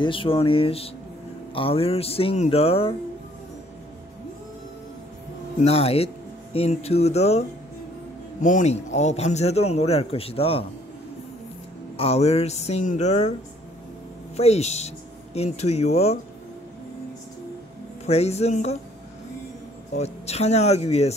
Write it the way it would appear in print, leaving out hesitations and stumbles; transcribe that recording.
This one is I will sing the night into the morning. 밤새도록 노래할 것이다. I will sing the face into your praise인가? 찬양하기 위해서.